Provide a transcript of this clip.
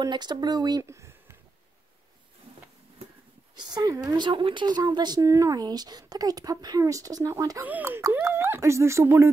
Next to Bluey. Sans, what is all this noise? The great Papyrus does not want. Is there someone in